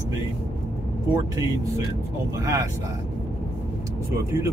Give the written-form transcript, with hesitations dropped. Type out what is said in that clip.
Me 14 cents on the high side. So if you